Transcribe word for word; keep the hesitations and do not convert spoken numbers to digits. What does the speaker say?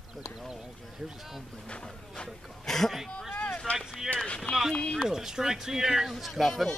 Look at all. Okay, here's his home plate umpire. Strike call. Okay, first two strikes are yours. Come on. First two strikes are yours. Nothing.